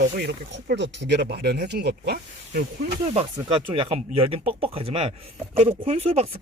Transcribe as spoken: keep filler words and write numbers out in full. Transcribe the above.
이렇게 컵홀더 두 개를 마련해 준 것과 그리고 콘솔 박스가 좀 약간 열긴 뻑뻑하지만 그래도 콘솔 박스.